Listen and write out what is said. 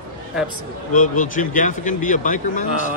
Absolutely. Will Jim Gaffigan be a biker mouse?